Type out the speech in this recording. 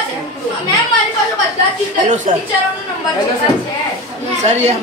Ma'am, મારી પાસે બધા જ ટીચરોનો નંબર છે. सर, ये।